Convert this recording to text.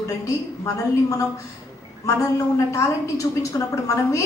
చూడండి, మనల్ని మనం, మనల్లో ఉన్న టాలెంట్ని చూపించుకున్నప్పుడు మనమే.